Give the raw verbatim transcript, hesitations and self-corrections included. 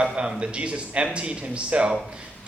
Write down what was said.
Um, that Jesus emptied himself.